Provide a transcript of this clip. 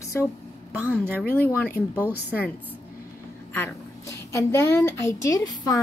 So bummed. I really want it in both scents. I don't know. And then I did find.